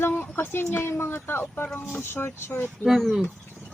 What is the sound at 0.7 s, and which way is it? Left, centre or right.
A woman's voice, left.